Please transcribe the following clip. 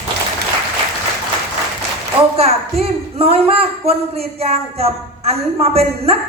โอกาสที่น้อยมากคนกรีดยางจะอันมาเป็นนัก